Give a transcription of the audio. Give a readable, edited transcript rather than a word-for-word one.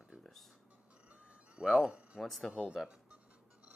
Do this. Well, what's the holdup?